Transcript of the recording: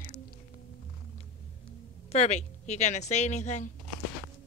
Furby, you gonna say anything?